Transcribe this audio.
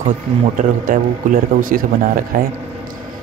Motor होता है वो कूलर का, उसी से बना रखा है।